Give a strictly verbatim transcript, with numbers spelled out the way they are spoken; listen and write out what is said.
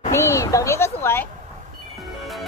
นี่ตรงนี้ก็สวย